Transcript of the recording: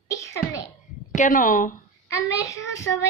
এখানে। কেন? আমি সবাই।